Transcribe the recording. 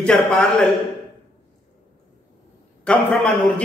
Which are parallel come from an origin.